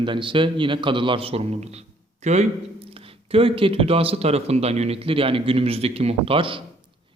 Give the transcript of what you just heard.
İse yine kadılar sorumludur. Köy kethüdası tarafından yönetilir, yani günümüzdeki muhtar.